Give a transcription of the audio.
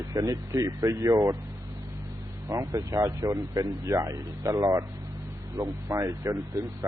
ชนิดที่ประโยชน์ ของประชาชนเป็นใหญ่ตลอด ลงไปจนถึง